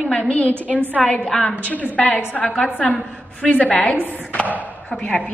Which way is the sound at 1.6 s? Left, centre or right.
Left.